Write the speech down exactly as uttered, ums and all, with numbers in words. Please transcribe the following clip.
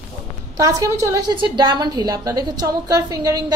তো আজকে আমি চলে এসেছি ডায়মন্ড হিল, আপনাদেরকে চমৎকার ফিঙ্গারিং।